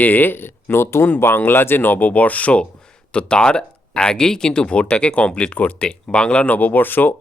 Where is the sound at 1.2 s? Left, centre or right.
Left.